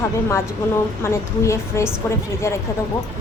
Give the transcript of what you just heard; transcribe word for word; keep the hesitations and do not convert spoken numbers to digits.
হবে মাছগুলো মানে ধুয়ে ফ্রেশ করে ফ্রিজে রেখে দেবো।